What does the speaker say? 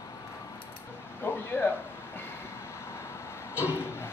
Oh yeah.